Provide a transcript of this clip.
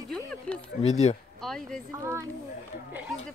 Video mu yapıyorsun? Video. Ay rezil oldum. Biz de.